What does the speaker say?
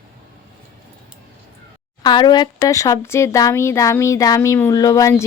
আরও একটা সবচেয়ে দামি দামি দামি মূল্যবান।